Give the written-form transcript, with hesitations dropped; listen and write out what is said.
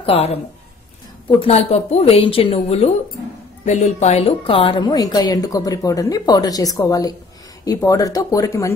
కారము, పుట్నాల పప్పు, వేయించిన నువ్వులు, వెల్లుల్లిపాయలు, కారము, ఇంకా ఎండు కొబ్బరి పౌడర్ని పౌడర్ చేసుకోవాలి. ఈ పౌడర్తో కూరకి మంచి